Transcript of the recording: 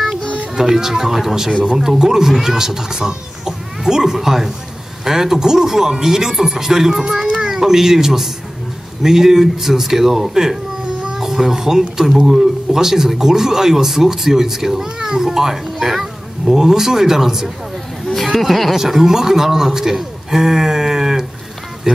第一に考えてましたけど、本当ゴルフ行きました、たくさん。あ、ゴルフ。はい。ゴルフは右で打つんですか、左で打つんですか？まあ、右で打ちます。右で打つんですけど、これ本当に僕おかしいんですよね。ゴルフ愛はすごく強いんですけど、ゴルフ愛、ものすごい下手なんですよ。うまくならなくて。へえ。